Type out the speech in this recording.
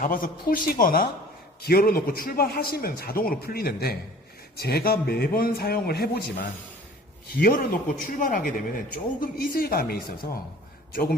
잡아서 푸시거나 기어를 놓고 출발하시면 자동으로 풀리는데, 제가 매번 사용을 해보지만 기어를 놓고 출발하게 되면 조금 이질감이 있어서 조금